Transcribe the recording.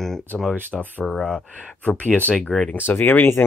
And some other stuff for PSA grading. So if you have anything